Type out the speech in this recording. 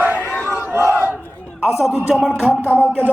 আসাদুজ্জামান খান কামালকে।